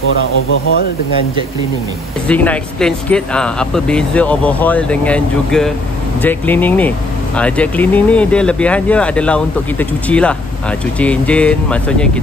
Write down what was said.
Korang overhaul dengan jet cleaning ni. Zing nak explain sikit apa beza overhaul dengan juga jet cleaning ni. Jet cleaning ni dia lebihan dia adalah untuk kita cuci lah. Cuci enjin, maksudnya kita